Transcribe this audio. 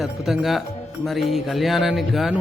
అద్భుతంగా మరి ఈ కళ్యాణానికి గాను.